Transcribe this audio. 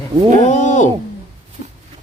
โอ้